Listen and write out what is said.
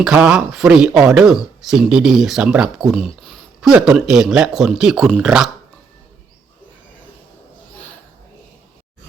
ค้าฟรีออเดอร์สิ่งดีๆสำหรับคุณ เพื่อตนเองและคนที่คุณรัก